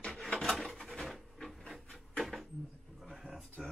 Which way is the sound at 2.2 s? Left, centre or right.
Centre.